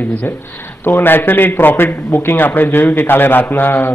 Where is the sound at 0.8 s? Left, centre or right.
Left.